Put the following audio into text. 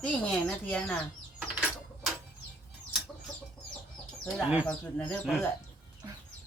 ที่แยงนะเทียงน่ะ เคยหลาก็ขึ้นนะเด้อเพื่อน